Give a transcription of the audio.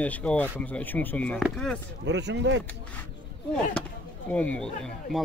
Eshik ovatimiz 3000 so'mdan. Bir uchun 10 bo'ldi.